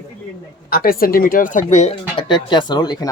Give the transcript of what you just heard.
28 centimetre থাকবে একটা casserole, এখানে।